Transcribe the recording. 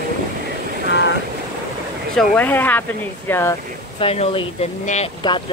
So what had happened is finally the net got